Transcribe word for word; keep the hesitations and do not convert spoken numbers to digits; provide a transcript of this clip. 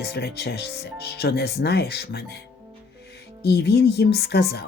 Зречешся, що не знаєш мене. І він їм сказав.